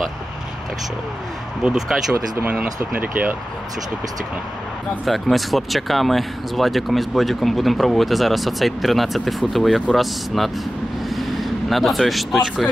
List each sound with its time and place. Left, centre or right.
1.6 s speech: centre
2.9 s speech: right
5.0 s speech: centre
11.1 s vehicle: centre